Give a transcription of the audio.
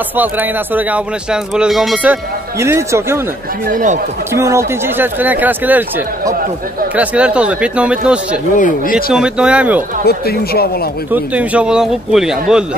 Asfalt rangidan so'ragan obunachilarimiz bo'ladigan bo'lsa, yili necha aka buni? 2016. 2016-yil ishlab chiqargan kraskalarchi? Top-toza. Kraskalar toza, petno metnosichi? Yo'q, Petno metno ham yo'q. To'rtta yumshoq balon qo'yib. To'rtta yumshoq balon qo'yib qo'yilgan, bo'ldi.